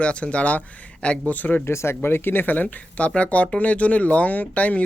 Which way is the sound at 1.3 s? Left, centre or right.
Left.